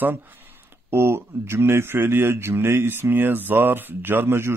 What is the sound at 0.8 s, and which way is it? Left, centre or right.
A man's voice, right.